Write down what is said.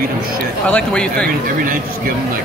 Feed them shit. I like the way you think. Every night, just give them like.